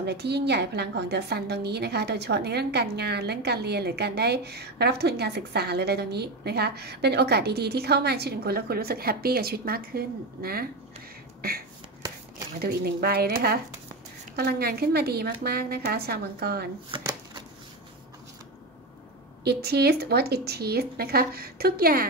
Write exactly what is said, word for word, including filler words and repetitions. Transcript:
เร็จที่ยิ่งใหญ่พลังของ The Sun ตรงนี้นะคะ โดยเฉพาะในเรื่องการงานเรื่องการเรียนหรือการได้รับทุนการศึกษาหรืออะไรตรงนี้นะคะ เป็นโอกาสดีๆที่เข้ามาชีวิตของคุณแล้วคุณรู้สึก happy กับชีวิตมากขึ้นนะ เดี๋ยวมาดูอีกหนึ่งใบนะคะ พลังงานขึ้นมาดีมากๆนะคะ ชาวมังกร It is what it is นะคะ ทุกอย่าง